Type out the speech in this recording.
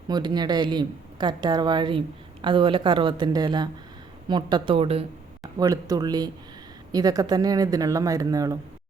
മുരിങ്ങയുടെ ഇലയും കറ്റാർവാഴയും അതുപോലെ കറുവത്തിന്റെ ഇല, മുട്ടത്തോട്, വെളുത്തുള്ളി, ഇതൊക്കെ തന്നെയാണ് ഇതിനുള്ള മരുന്നുകളും.